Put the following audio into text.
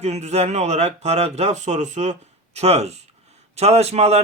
Gün düzenli olarak paragraf sorusu çöz. Çalışmalar.